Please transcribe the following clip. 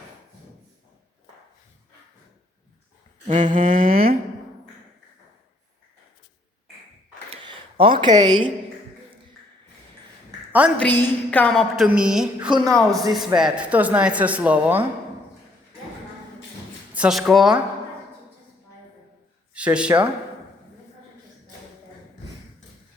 Угу. Окей. Андрій, come up to me. Who knows this word? Хто знає це слово? Сашко? Що, що?